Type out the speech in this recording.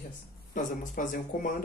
Nós vamos fazer um comando.